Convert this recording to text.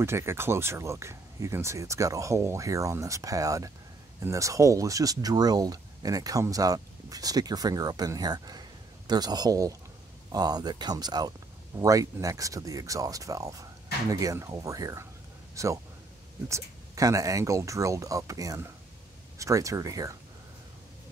We take a closer look, you can see it's got a hole here on this pad, and this hole is just drilled and it comes out. If you stick your finger up in here, there's a hole that comes out right next to the exhaust valve, and again over here. So it's kind of angle drilled up in straight through to here.